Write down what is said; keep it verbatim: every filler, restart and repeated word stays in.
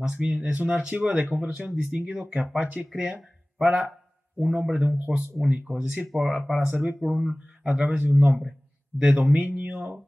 Más bien es un archivo de configuración distinguido que Apache crea para un nombre de un host único, es decir, por, para servir por un, a través de un nombre de dominio.